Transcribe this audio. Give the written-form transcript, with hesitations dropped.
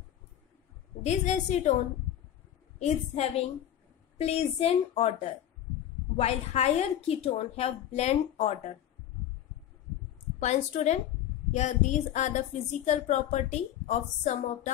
This acetone is having pleasant odor, while higher ketone have bland odor. Fine student, here these are the physical property of some of the